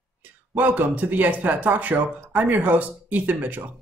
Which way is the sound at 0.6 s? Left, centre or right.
Right.